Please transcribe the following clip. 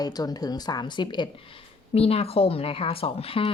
จนถึง 31 มีนาคมนะคะ